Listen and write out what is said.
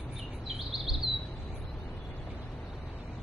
(no speech)